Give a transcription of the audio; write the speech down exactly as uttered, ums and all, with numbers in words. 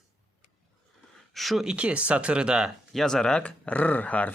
Şu iki satırı da yazarak R harfi.